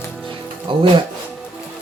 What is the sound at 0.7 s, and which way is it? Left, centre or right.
Speech, right.